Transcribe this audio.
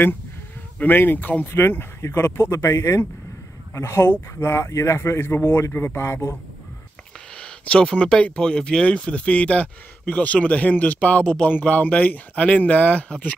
Remaining confident, you've got to put the bait in and hope that your effort is rewarded with a barbel. So from a bait point of view, for the feeder, we've got some of the Hinders Barbel Bomb ground bait, and in there I've just